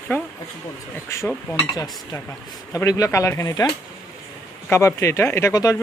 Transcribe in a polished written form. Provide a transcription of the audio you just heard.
150 টাকা। তারপরে এগুলো কালার এখানে, এটা কাবাব ট্রে, এটা কত আসবে?